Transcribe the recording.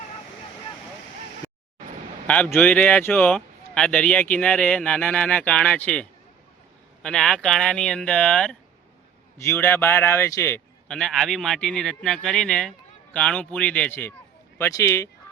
આપ જોઈ રહ્યા છો, આ દરિયા કિનારે નાના નાના કાણા છે અને આ કાણાની અંદર જીવડા બહાર આવે છે અને આવી માટીની રચના કરીને કાણું પૂરી દે છે. પછી.